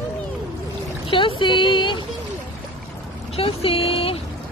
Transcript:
Chelsea! Chelsea!